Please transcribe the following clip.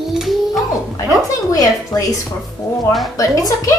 Oh, I don't think we have place for 4, but it's okay.